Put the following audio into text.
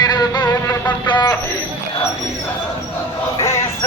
মূল মন্ত্র।